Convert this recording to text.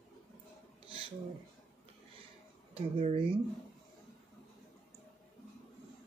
So, the ring.